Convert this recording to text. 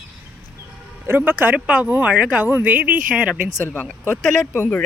ரொம்ப கருப்பாகவும் அழகாகவும் wavy hair அப்படின்னு சொல்லுவாங்க. கொத்தலர் பூங்குழல்.